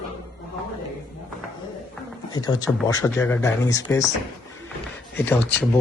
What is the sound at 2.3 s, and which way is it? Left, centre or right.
Speech, centre.